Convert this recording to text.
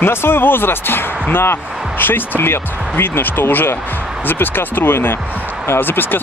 На свой возраст, на 6 лет, видно, что уже запескоструйная.